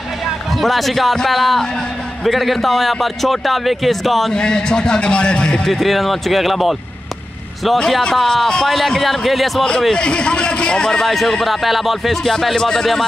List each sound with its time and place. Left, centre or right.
0.6 s a man's voice: centre
4.3 s a man's voice: centre
5.7 s a man's voice: centre
7.8 s a man's voice: centre
9.7 s a man's voice: centre